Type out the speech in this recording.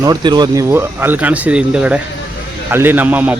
ನೋಡ್ತಿರ್ಬೋದು ನೀವು, ಅಲ್ಲಿ ಕಾಣಿಸ್ತಿದೆ ಹಿಂದೆಗಡೆ, ಅಲ್ಲಿ ನಮ್ಮ.